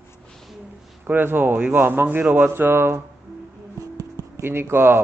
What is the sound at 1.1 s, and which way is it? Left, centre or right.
Speech, right.